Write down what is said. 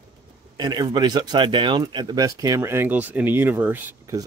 And everybody's upside down at the best camera angles in the universe, because